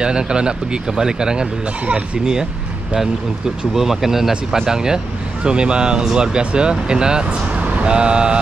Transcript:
Perjalanan kalau nak pergi ke Balai Karangan bolehlah singgah di sini ya. Dan untuk cuba makanan nasi padangnya. So memang luar biasa, enak.